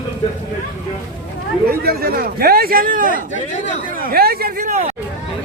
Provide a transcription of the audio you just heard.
Jai Janasena, Jai Janasena, Jai Janasena.